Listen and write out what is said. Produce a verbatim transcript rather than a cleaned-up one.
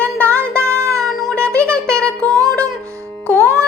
தான் உதவிகள் பெறக்கூடும்.